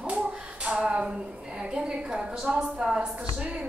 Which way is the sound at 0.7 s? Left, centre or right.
Right.